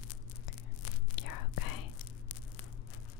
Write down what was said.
You're okay.